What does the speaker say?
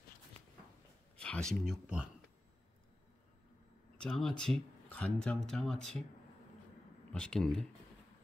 46번. 장아찌? 간장 장아찌? 맛있겠는데?